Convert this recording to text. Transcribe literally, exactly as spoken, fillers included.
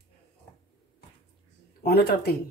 وهنضرب تاني.